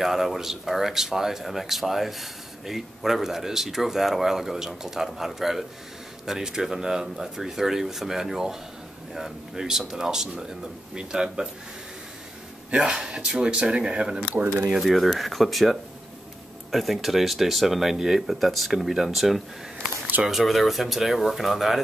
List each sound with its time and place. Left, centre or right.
0.0 s speech: centre
12.7 s speech: centre
14.3 s speech: right
14.8 s speech: centre